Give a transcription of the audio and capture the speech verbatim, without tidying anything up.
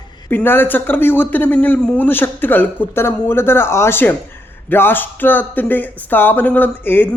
പിന്നാലെ ചക്രവ്യൂഹത്തിന് പിന്നിൽ മൂന്ന് ശക്തികൾ, കുത്തനെ മൂലധന ആശയം, രാഷ്ട്രത്തിന്റെ സ്ഥാപനങ്ങളും.